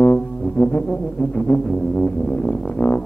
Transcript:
(no speech)